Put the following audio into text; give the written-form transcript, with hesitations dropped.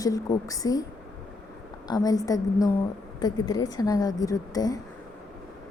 ಕೂಗಿಸಿ ಆಮೇಲೆ ತೆಗೆದ್ರೆ ಚೆನ್ನಾಗಾಗಿರುತ್ತೆ.